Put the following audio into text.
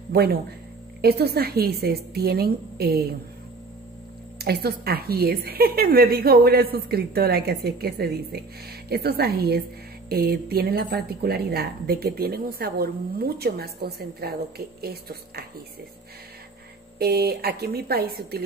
Bueno, estos ajíes tienen, estos ajíes, me dijo una suscriptora que así es que se dice, estos ajíes tienen la particularidad de que tienen un sabor mucho más concentrado que estos ajíes. Aquí en mi país se utiliza